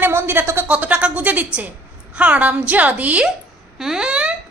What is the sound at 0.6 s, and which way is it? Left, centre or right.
A woman's voice, centre.